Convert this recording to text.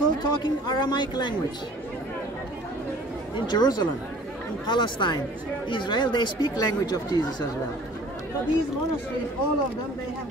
Talking Aramaic language. In Jerusalem, in Palestine, Israel, they speak language of Jesus as well. So these monasteries, all of them, they have